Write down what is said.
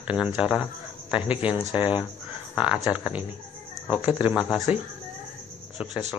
Dengan cara teknik yang saya ajarkan ini. Oke, terima kasih. Sukses.